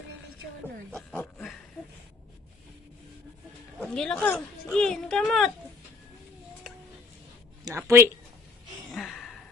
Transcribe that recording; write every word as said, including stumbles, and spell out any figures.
Sige lang ka. Sige, nagamot. Napoy.